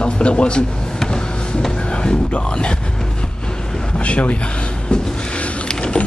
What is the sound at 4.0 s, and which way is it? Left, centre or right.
Speech, left.